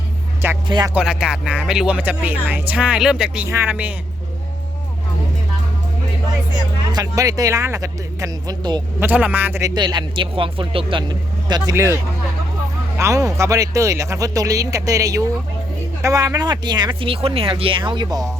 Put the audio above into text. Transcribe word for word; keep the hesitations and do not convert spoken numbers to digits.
จากพยากรณ์อากาศนะ ไม่รู้ว่ามันจะเปลี่ยนไหมใช่เริ่มจากตีห้านะแม่ คันไม่ได้เตยร้านล่ะคันคันฝนตกมันทรมานแต่ได้เตยอันเก็บของฝนตกตอนตอนสิเลิก เอ้าเขาไม่ได้เตยเหรอคันฝนตกลิ้นกับเตยได้อยู่ แต่ว่ามันฮอดตีห้ามันสิมีคนเนี่ยแย่เฮาอยู่บ่